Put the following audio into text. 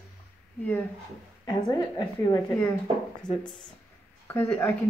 Yeah. Has it? I feel like it. Yeah. Because it's... Because I can.